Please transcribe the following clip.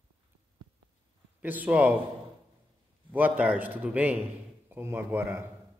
Pessoal, boa tarde, tudo bem? Como agora